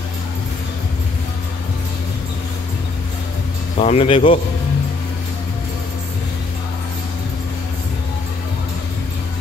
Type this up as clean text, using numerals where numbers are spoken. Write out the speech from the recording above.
सामने देखो।